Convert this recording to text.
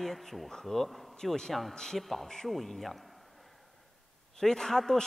组合，就像七宝树一样，所以它都是。